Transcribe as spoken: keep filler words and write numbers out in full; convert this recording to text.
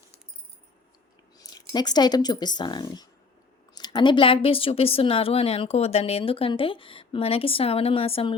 Next item చూపిస్తానండి. అన్నీ black beads చూపిస్తున్నారు అని అనుకోవద్దండి, ఎందుకంటే మనకి శ్రావణ మాసంలో.